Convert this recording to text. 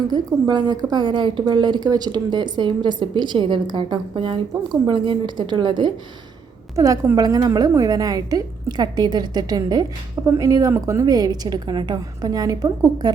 നമുക്ക് കുമ്പളങ്ങക്ക് പകരമായിട്ട് വെള്ളരിക്ക വെച്ചിട്ടും ഇതേ സെയിം റെസിപ്പി ചെയ്തെടുക്കാം കേട്ടോ. അപ്പോൾ ഞാനിപ്പം കുമ്പളങ്ങയാണ് എടുത്തിട്ടുള്ളത്. അപ്പോൾ അതാ കുമ്പളങ്ങ നമ്മൾ മുഴുവനായിട്ട് കട്ട് ചെയ്തെടുത്തിട്ടുണ്ട്. അപ്പം ഇനി ഇത് നമുക്കൊന്ന് വേവിച്ചെടുക്കണം കേട്ടോ. അപ്പോൾ ഞാനിപ്പം കുക്കറിൽ